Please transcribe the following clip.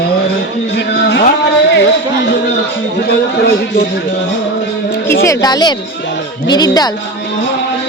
কিসের ডালের? বিড়ির ডাল।